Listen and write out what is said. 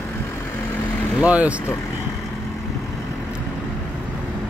الله يستر.